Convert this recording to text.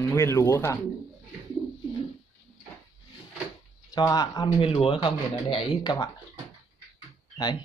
Nguyên lúa không? Cho ăn nguyên lúa không thì nó đẻ ít các bạn. Đấy.